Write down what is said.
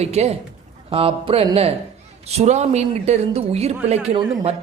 வைக்க அப்புறம் என்ன, சுறா மீன்கிட்ட இருந்து உயிர் பிழைக்கணும்னு.